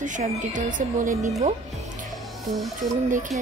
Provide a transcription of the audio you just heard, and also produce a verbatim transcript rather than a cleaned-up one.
সব ডিটেলসে বলে দিব। তো চলুন দেখে।